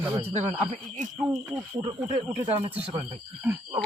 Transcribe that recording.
চিন্তা করেন, আপনি একটু উঠে উঠে উঠে দাঁড়ানোর চেষ্টা করেন ভাই।